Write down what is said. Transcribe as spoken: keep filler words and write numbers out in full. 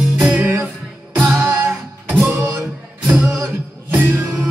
If I would, could you?